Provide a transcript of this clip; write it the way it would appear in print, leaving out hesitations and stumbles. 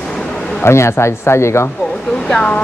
Ở nhà xài size gì con? Của chú cho.